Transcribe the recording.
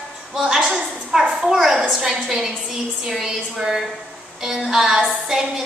Well, actually, it's part 4 of the strength training series. We're in segment